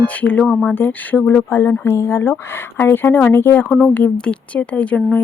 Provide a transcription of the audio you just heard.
ছিল আমাদের, সেগুলো পালন হয়ে গেল। আর এখানে অনেকেই এখনও গিফট দিচ্ছে, তাই জন্য।